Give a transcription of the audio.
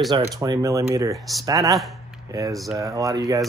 Here's our 20 millimeter spanner, as a lot of you guys